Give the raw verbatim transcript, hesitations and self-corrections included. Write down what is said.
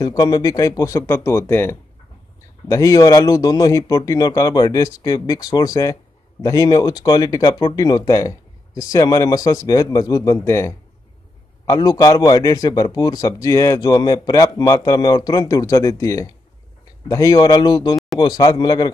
छिलकों में भी कई पोषक तत्व होते हैं। दही और आलू दोनों ही प्रोटीन और कार्बोहाइड्रेट्स के बिग सोर्स हैं। दही में उच्च क्वालिटी का प्रोटीन होता है, जिससे हमारे मसल्स बेहद मजबूत बनते हैं। आलू कार्बोहाइड्रेट से भरपूर सब्जी है जो हमें पर्याप्त मात्रा में और तुरंत ऊर्जा देती है। दही और आलू दोनों को साथ मिलाकर।